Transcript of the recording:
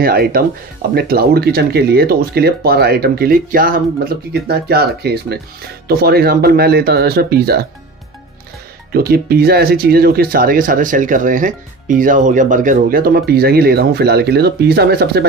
Item अपने cloud kitchen के लिए, तो उसके लिए पर आइटम के लिए क्या हम मतलब कि कितना क्या रखें इसमें। तो फॉर एग्जांपल मैं लेता हूँ इसमें पिज़्ज़ा, क्योंकि पिज़्ज़ा ऐसी चीज़ है जो कि सारे के सारे सेल कर रहे हैं। पिज़्ज़ा हो गया, बर्गर हो गया, तो मैं पिज़्ज़ा ही ले रहा हूँ फिलहाल के लिए। तो पिज़्ज़ा में सबसे पहले